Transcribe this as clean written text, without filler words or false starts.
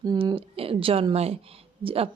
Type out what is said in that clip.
জন্মায়।